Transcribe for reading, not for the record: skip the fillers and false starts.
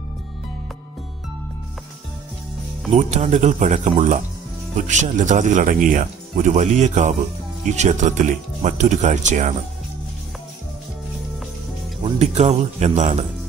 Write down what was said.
നൂറ്റാണ്ടുകൾ പഴക്കമുള്ള വൃക്ഷലതാദികളടങ്ങിയ ഒരു വലിയ കാവ് ഈ ക്ഷേത്രത്തിലെ മറ്റൊരു കാഴ്ചയാണ്. ഒണ്ടിക്കാവ് എന്നാണ്